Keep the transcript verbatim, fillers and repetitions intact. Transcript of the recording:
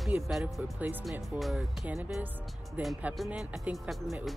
Be a better replacement for cannabis than peppermint. I think peppermint would